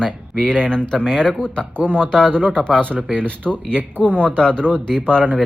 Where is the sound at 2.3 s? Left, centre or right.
Right.